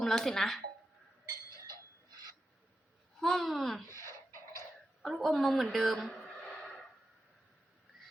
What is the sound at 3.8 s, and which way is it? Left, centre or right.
Beatboxing, left.